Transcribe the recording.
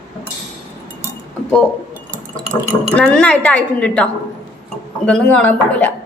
അപ്പോൾ നന്നായിട്ടായിട്ടുണ്ട് കേട്ടോ. ഇതൊന്നും കാണാൻ പറ്റില്ല.